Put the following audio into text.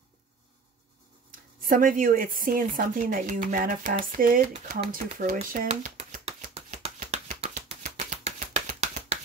Some of you, it's seeing something that you manifested come to fruition.